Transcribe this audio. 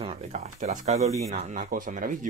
Sono le carte, la scatolina, una cosa meravigliosa.